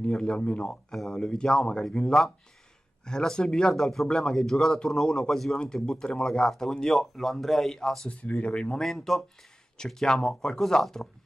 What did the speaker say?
Finirli almeno lo evitiamo, magari più in là. L'asso del biliardo ha il problema che giocato a turno 1 quasi sicuramente butteremo la carta, quindi io lo andrei a sostituire per il momento. Cerchiamo qualcos'altro.